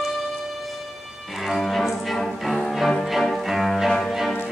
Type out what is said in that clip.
(no speech)